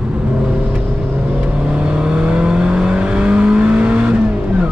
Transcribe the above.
(no speech)